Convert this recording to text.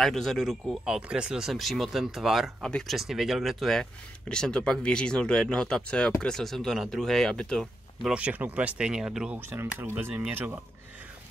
Dozadu ruku a obkreslil jsem přímo ten tvar, abych přesně věděl, kde to je. Když jsem to pak vyříznul do jednoho tapce, obkreslil jsem to na druhý, aby to bylo všechno úplně stejně a druhou už jsem nemusel vůbec vyměřovat.